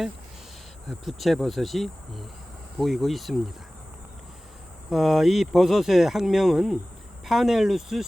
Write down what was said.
부채버섯이 보이고 있습니다. 이 버섯의 학명은 파넬루스